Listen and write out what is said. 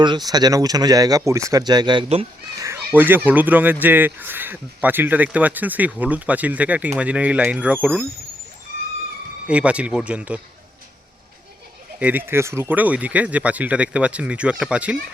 সাজানো গুছানো জায়গা, পরিষ্কার জায়গা একদম। ওই যে হলুদ রঙের যে পাঁচিলটা দেখতে পাচ্ছেন, সেই হলুদ পাঁচিল থেকে একটা imaginary line draw করুন এই পাঁচিল পর্যন্ত। এদিক থেকে শুরু করে ওইদিকে যে পাঁচিলটা দেখতে পাচ্ছেন, নিচু একটা পাঁচিল।